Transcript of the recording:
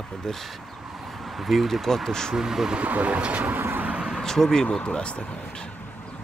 আপনাদের ভিউ যে কত সুন্দর হতে পারে, ছবির মতো রাস্তাঘাট।